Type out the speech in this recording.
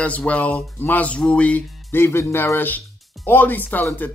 As well, Mazraoui, David Neres, all these talented